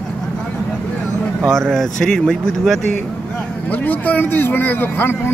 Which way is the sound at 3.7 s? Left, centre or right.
Left.